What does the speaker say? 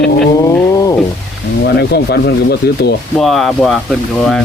โอ้ ว่าในความฝันเพิ่นก็บ่ถือตัว บ่ เพิ่นก็ว่า